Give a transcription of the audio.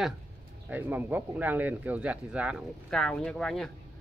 Đấy, mầm gốc cũng đang lên, kiều dẹt thì giá nó cũng cao nha các bác nhá.